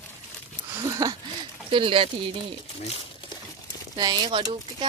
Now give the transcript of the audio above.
ขึ้นเรือทีนี่ ไหนขอดูใกล้ๆ